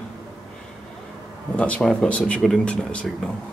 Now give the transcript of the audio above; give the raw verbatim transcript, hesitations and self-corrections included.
Well, that's why I've got such a good internet signal.